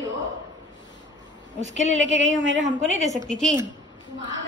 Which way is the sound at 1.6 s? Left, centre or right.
Right.